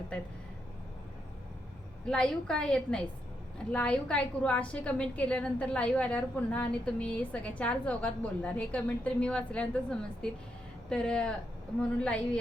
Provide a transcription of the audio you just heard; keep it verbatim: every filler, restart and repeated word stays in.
करतायत. लाईव्ह काय येत नाहीस? लाईव्ह काय करू? असे कमेंट केल्यानंतर लाईव्ह आल्यावर पुन्हा आणि तुम्ही सगळ्या चार चौघात बोलणार. हे कमेंट तर मी वाचल्यानंतर समजतील, तर म्हणून लाईव्ह.